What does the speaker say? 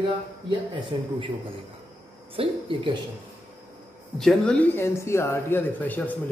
या SN2 show करेगा, सही। ये question generally NCERT या रिफ्रेशर्स में।